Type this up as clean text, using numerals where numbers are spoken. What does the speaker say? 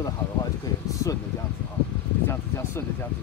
做得好的话，就可以很顺的这样子哈，就这样子，这样顺的这样子。